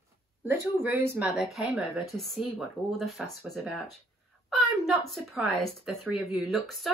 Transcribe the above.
Little Roo's mother came over to see what all the fuss was about. "I'm not surprised the three of you look so